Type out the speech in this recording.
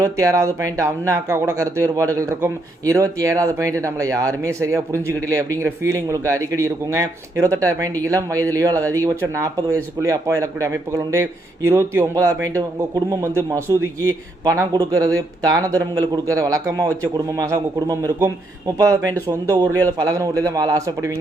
26வது point, அண்ணா அக்கா கூட கருத்து வேறுபாடுகள் இருக்கும். 27வது பாயிண்ட், நம்மளை யாருமே சரியாக புரிஞ்சுக்கிட்டே அப்படிங்கிற ஃபீலிங் உங்களுக்கு அடிக்கடி இருக்குங்க. 28வது பாயிண்ட், இளம் வயதிலேயோ அல்லது அதிகபட்சம் 40 வயசுக்குள்ளேயோ அப்பா இழக்கக்கூடிய அமைப்புகள் உண்டு. 29வது பாயிண்ட், உங்கள் குடும்பம் வந்து மசூதிக்கு பணம் கொடுக்கறது, தான தர்மங்கள் கொடுக்கறத வழக்கமாக வச்ச குடும்பமாக உங்கள் குடும்பம் இருக்கும். 30வது பாயிண்ட், சொந்த ஊர்லேயோ அல்லது பழகின ஊர்லேயோ தான் வாழ ஆசைப்படுவீங்க.